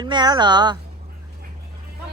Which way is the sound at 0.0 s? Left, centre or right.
Centre.